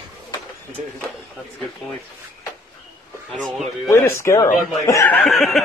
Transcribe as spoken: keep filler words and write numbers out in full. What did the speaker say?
That's a good point. I don't want to do that. Way to scare 'em.